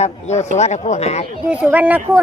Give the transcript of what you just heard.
ครับอยู่สุวรรณคูหา อยู่สุวรรณคู